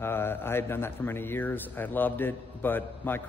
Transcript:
I had done that for many years. I loved it, but my